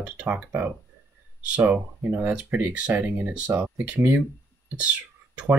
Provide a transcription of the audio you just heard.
To talk about. So, you know, that's pretty exciting in itself. The commute, it's 20.